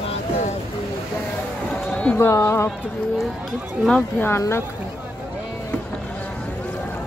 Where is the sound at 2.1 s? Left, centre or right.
Left.